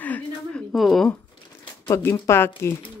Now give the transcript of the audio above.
Hindi naman eh. Oo. Pag-impake.